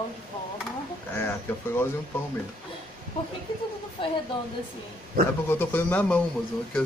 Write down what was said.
De forma. É, aqui foi igualzinho um pão mesmo. Por que que tudo não foi redondo assim? É porque eu tô fazendo na mão, moço. Aqui.